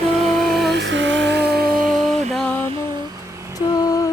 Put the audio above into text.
소나무.